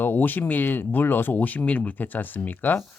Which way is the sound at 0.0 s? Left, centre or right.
Left.